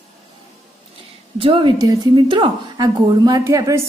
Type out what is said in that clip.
જો વિદ્યાર્થી મિત્રો, આ ગોળમાંથી આપણે